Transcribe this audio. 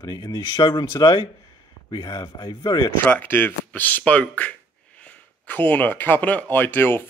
In the showroom today, we have a very attractive bespoke corner cabinet, ideal